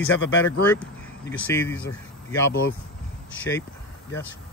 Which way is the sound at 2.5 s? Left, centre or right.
Left.